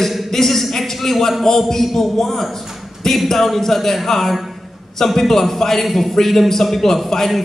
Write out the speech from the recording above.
This is actually what all people want. Deep down inside their heart, some people are fighting for freedom, some people are fighting.